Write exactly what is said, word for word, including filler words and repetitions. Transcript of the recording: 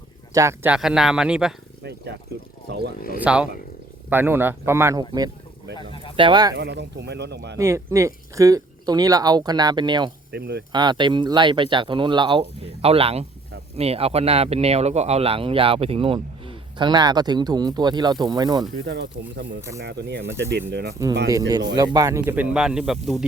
จากจากคันนามานี่ปะ ไม่จากจุดเสาอะ เสา ไปนู่นเหรอประมาณหกเมตร เมตรเนาะ แต่ว่า แต่ว่าเราต้องถมให้ล้นออกมาเนอะ นี่นี่คือตรงนี้เราเอาคันนาเป็นแนว เต็มเลย อ่า เต็มไล่ไปจากตรงนู้นเราเอา โอเค เอาหลัง ครับ นี่เอาคันนาเป็นแนวแล้วก็เอาหลังยาวไปถึงนู่น ข้างหน้าก็ถึงถุงตัวที่เราถมไว้นู่น คือถ้าเราถมเสมอคันนาตัวเนี้ยมันจะเด่นเลยเนาะ อืม บ้าน เด่นเด่น จะลอย แล้วบ้านนี่จะเป็นบ้านที่แบบดูดี